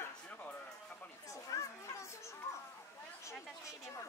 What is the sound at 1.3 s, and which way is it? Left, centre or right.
Children playing, left.